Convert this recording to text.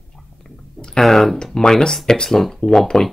and minus epsilon 1.2.